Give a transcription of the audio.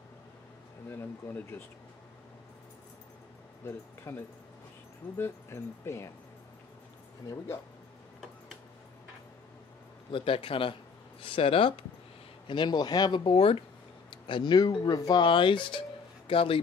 And then I'm going to just let it kind of a little bit, and bam. And there we go. Let that kind of set up. And then we'll have aboard a new revised Gottlieb